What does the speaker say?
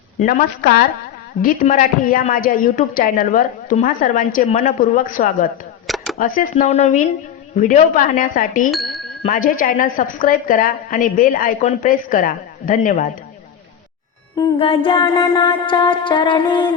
नमस्कार, गीत मराठी या माझ्या यूट्यूब चॅनलवर तुम्हा सर्वांचे मनपूर्वक स्वागत. असेच नवनवीन व्हिडिओ पाहण्यासाठी माझे चॅनल सबस्क्राईब करा आणि bell icon press करा. धन्यवाद. गजाननाच्या चरणी.